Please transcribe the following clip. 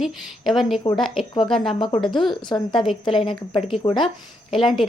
ఎవరిని కూడా ఎక్కువగా నమ్మకూడదు. సొంత వ్యక్తులైనప్పటికీ కూడా ఎలాంటి.